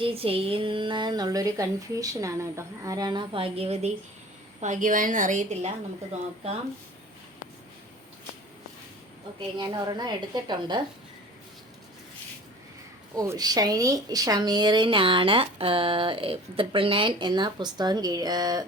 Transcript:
ചെയ്യുന്നതെന്നുള്ളൊരു കൺഫ്യൂഷനാണ് കേട്ടോ. ആരാണ് ഭാഗ്യവതി ഭാഗ്യവാൻ എന്നറിയത്തില്ല, നമുക്ക് നോക്കാം. ഓക്കെ, ഞാൻ ഒരെണ്ണം എടുത്തിട്ടുണ്ട്. ഓ, ഷൈനി ഷമീറിനാണ് 999 എന്ന പുസ്തകം.